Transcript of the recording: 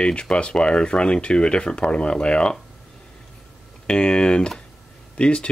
Gauge bus wires running to a different part of my layout. And these two